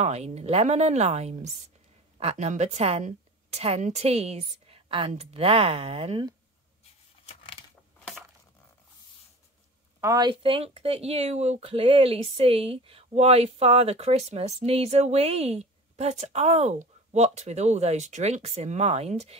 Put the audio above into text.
9, lemon and limes. At number 10, 10 teas. And then I think that you will clearly see why Father Christmas needs a wee. But oh, what with all those drinks in mind,